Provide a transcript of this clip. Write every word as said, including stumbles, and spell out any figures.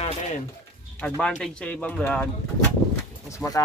Natin. Advantage sa ibang brand, mas mataas.